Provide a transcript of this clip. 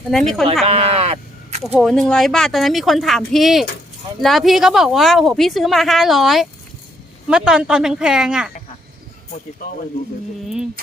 วันนั้นมีคนถามมา โอ้โห100 บาท ตอนนั้นมีคนถามพี่ แล้วพี่ก็บอกว่า โอ้โห พี่ซื้อมา500เมื่อตอนแพงๆอ่ะ โมจิโต้ อืม